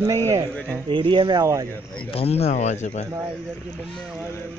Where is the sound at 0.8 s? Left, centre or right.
Right.